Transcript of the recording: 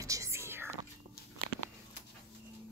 Is here.